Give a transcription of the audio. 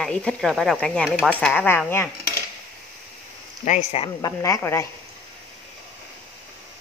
Ý thích rồi bắt đầu cả nhà mới bỏ sả vào nha. Đây sả mình băm nát rồi đây.